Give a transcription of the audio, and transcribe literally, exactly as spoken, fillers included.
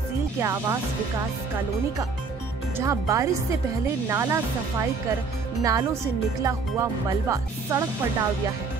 तहसील के आवास विकास कॉलोनी का, जहां बारिश से पहले नाला सफाई कर नालों से निकला हुआ मलबा सड़क पर डाल दिया है।